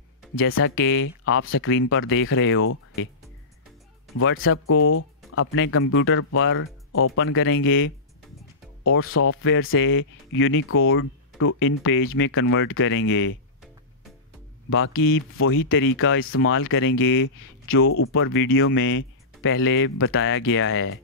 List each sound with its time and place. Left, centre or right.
0.4 s speech: left
4.2 s speech: left
14.7 s speech: left